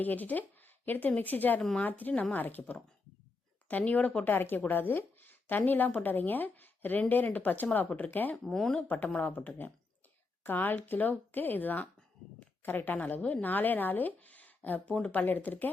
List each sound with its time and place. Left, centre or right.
0.0 s speech: left
4.2 s speech: left
8.4 s speech: centre
9.2 s a woman's voice: left